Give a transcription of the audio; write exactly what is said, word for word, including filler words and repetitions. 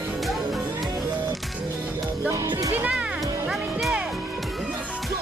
Si Gina! Mami J!